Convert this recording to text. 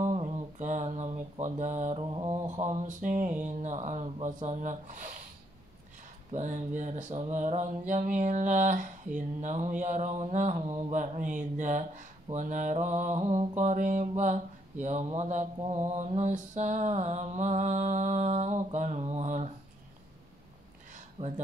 كان مقداره 50,000 سنة. فاصبر صبرا جميلا إنهم يرونه بعيدا ونراه قريبا. يوم تكون السماء كالمهل.